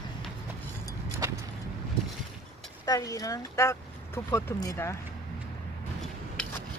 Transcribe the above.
딸기는 딱 두 포트입니다.